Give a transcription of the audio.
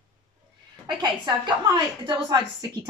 Okay, so I've got my double-sided sticky